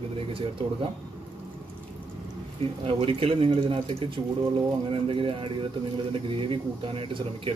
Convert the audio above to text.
ഇതിലേക്ക് ചേർത്ത് കൊടുക്കാം. ഒരിക്കലും നിങ്ങൾ ഇതിനകത്തേക്ക് ചൂടുവെള്ളമോ അങ്ങനെ എന്തെങ്കിലും ആഡ് ചെയ്തിട്ട് നിങ്ങളിതിന്റെ ഗ്രേവി കൂട്ടാനായിട്ട് ശ്രമിക്കരുത്.